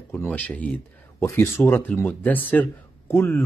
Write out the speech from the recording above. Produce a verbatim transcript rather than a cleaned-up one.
وشهيد. وفي سورة المدثر كل.